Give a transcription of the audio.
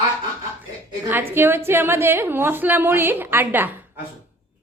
আজকে হচ্ছে আমাদের মশলা মুড়ির আড্ডা। আসো।